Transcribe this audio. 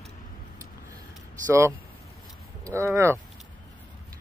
So, I don't know.